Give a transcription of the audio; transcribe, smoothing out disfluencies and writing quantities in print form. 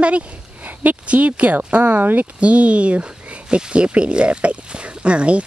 Buddy. Look at you go. Oh, look at you. Look at your pretty little face. Oh, you're